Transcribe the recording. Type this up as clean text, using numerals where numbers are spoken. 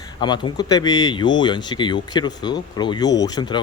아마 동급 대비 요 연식의 요 키로수 그리고 요 옵션 들어가.